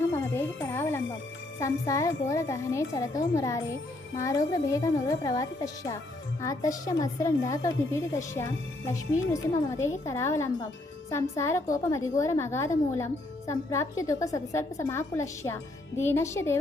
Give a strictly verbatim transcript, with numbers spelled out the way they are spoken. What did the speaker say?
మమ దేహి కరావలంబం. సంసార ఘోర గహనే చరతో మురారే మారోగ్ర భేగ మృగ ప్రవాతితస్య ఆతస్య మత్సర నిదాక నిపీడితస్య లక్ష్మీ నృసింహ మమ దేహి కరావలంబం. సంసార కోపమధిఘోర మగాధమూలం సంప్రాప్య దుఃఖ సదసర్ప సమాకులస్య దీనస్య దేవ.